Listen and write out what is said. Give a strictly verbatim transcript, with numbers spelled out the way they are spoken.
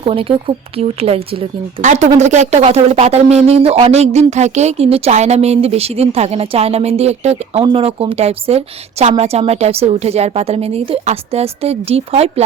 কনেকেও খুব কিউট লাগছিল কিন্তু। আর তোমাদেরকে একটা কথা বলি, পাতার মেহেন্দি কিন্তু অনেক দিন থাকে, কিন্তু চায়না মেহেন্দি বেশি দিন থাকে না। চায়না মেহেন্দি একটা অন্যরকম টাইপসের, চামড়া চামড়া টাইপসের উঠে যায়, আর পাতার মেহেন্দি কিন্তু আস্তে আস্তে ডিপ হয়।